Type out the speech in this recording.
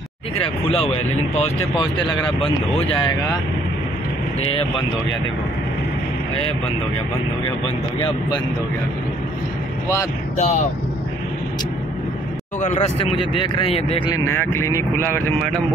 दिख रहा है खुला हुआ है, लेकिन पहुंचते पहुंचते लग रहा है बंद हो जाएगा। ये बंद हो गया, देखो ये बंद हो गया, बंद हो गया, बंद हो गया, बंद हो गया। What the लोग अलरस से मुझे देख रहे हैं, ये देख लें नया क्लिनिक खुला। अगर जब मैडम।